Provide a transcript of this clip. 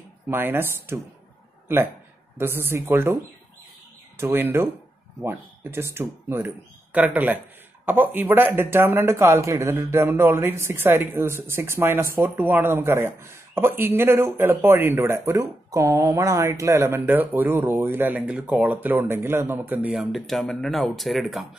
Minus two അല്ലേ? This is equal to two into one, which is two എന്ന് വരും. Correct അല്ലേ? അപ്പോൾ ഇവിടെ ഡിറ്റർമിനന്റ് കാൽക്കുലേറ്റ് ചെയ്ത്, determinant already six ആയിരിക്കും, 6 മൈനസ് 4 2 ആണ്, നമുക്കറിയാം. അപ്പോൾ ഇങ്ങനെ ഒരു എളുപ്പ വഴിയുണ്ട്. ഇവിടെ ഒരു കോമൺ ആയിട്ടുള്ള എലമെന്റ് ഒരു റോയിൽ അല്ലെങ്കിൽ കോളത്തിലോ ഉണ്ടെങ്കിൽ അത് നമുക്ക് എന്ത് ചെയ്യാം? Determinant out side എടുക്കാം.